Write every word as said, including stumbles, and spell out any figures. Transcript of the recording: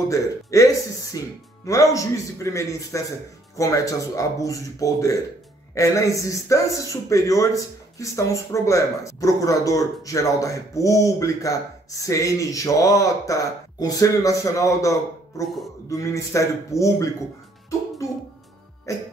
Poder. Esse sim, não é o juiz de primeira instância que comete abuso de poder. É nas instâncias superiores que estão os problemas. Procurador-Geral da República, C N J, Conselho Nacional da, do Ministério Público, tudo é